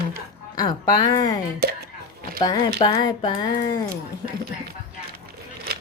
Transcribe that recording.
อ้าวไป ไปไปไป